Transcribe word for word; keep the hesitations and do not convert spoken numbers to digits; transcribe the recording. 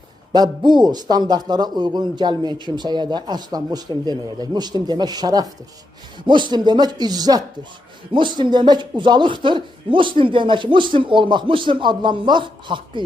Və bu standartlara uyğun gəlməyən kimsəyə də əsla muslim deməyəcək. Muslim demək şərəfdir. Muslim demək izzətdir. Muslim demək ucalıqdır. Muslim demək, muslim olmaq, muslim adlanmaq haqqı.